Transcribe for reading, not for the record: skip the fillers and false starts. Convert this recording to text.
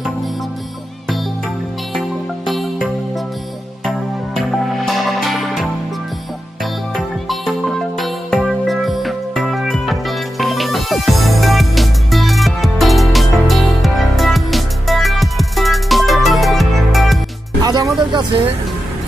আজ আমাদের কাছে।